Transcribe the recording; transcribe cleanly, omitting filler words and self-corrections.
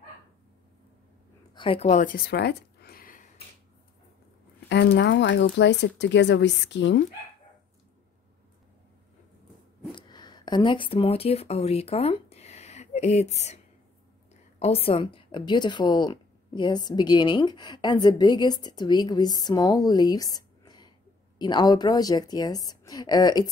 High quality thread. And now I will place it together with skin. Next motif, Aurica. It's also a beautiful, yes, beginning, and the biggest twig with small leaves in our project, yes.